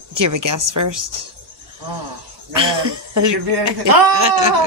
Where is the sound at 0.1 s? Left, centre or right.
Right.